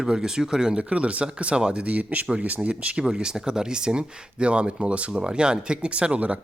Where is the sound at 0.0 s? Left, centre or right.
Centre.